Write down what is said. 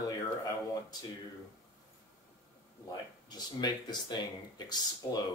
Earlier, I want to like just make this thing explode.